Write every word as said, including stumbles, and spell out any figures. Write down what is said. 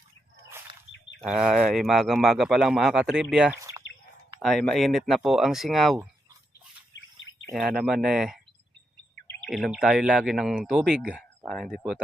Ay, magang-maga pa lang mga katribya, ay mainit na po ang singaw. Kaya naman eh, inom tayo lagi ng tubig para hindi po